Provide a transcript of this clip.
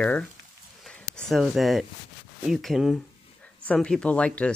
So that you can, some people like to